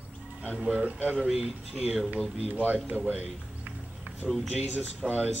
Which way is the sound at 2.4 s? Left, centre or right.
Right.